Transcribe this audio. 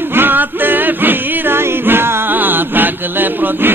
হাতে ফিরাই না, থাকলে।